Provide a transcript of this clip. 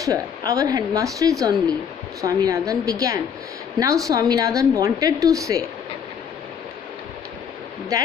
Our headmaster is only, Swaminathan began. Now Swaminathan wanted to say that.